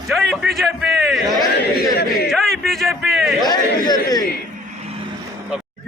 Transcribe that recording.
Jai BJP, Jai BJP.